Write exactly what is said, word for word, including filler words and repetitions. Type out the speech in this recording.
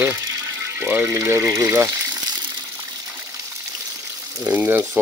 Kuvayi Milliye ruhuyla önden sol.